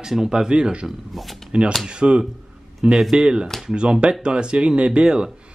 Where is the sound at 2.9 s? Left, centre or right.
Centre.